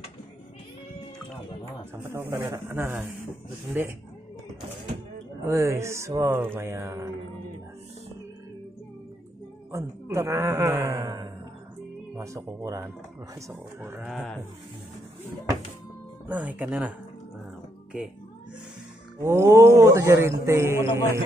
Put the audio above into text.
Nah, sampai tahu kamera. Nah, terus deh. Wih, wow, lumayan. Mantap. Nah, masuk ukuran. Masuk ukuran. Nah, ikannya nah. Nah, oke. Oh, tajarinting.